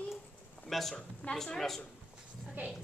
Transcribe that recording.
Messer. Messer? Mr. Messer. Okay.